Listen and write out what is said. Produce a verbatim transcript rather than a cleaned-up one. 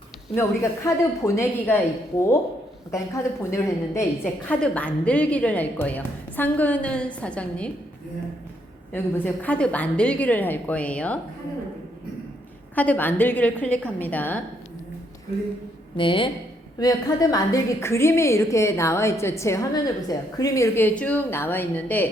그러면 우리가 카드 보내기가 있고, 아까 카드 보내기를 했는데 이제 카드 만들기를 할 거예요. 상근은 사장님 예. 여기 보세요. 카드 만들기를 할 거예요. 카드 만들기. 카드 만들기를 클릭합니다. 클릭. 네. 왜 카드 만들기 그림이 이렇게 나와 있죠? 제 화면을 보세요. 그림이 이렇게 쭉 나와 있는데.